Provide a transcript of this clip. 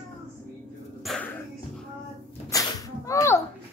Oh!